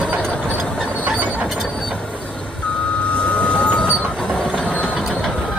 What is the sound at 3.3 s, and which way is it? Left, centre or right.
Train, left.